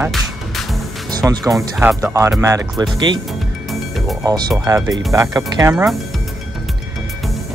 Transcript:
This one's going to have the automatic liftgate. It will also have a backup camera.